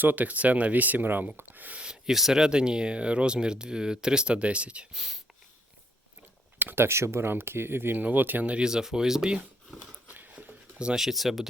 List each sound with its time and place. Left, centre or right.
0.0 s speech: right
0.3 s speech: right
1.7 s speech: right
2.0 s speech: centre; by 4.9 s right
4.9 s speech: centre
6.7 s speech: right
7.9 s speech: right
8.6 s speech: centre
10.1 s a sound: right
10.9 s speech: centre